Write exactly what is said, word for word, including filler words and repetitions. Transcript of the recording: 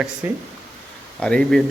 রাখছি। আর এই বেড।